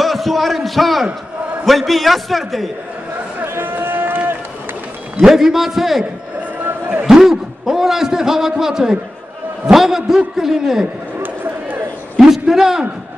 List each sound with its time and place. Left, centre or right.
0.0 s a man's voice: centre
1.0 s a sound: centre
1.7 s a man's voice: centre
3.4 s run: right
5.2 s a man's voice: centre
6.6 s basketball bounce: right
7.1 s a man's voice: centre
11.1 s a sound: right
12.2 s a man's voice: centre